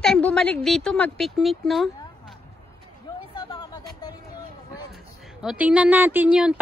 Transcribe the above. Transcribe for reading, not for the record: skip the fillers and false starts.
Time bumalik dito mag-picnic, no? Yung isa baka maganda rin yun. Wedge. O, tingnan natin yun.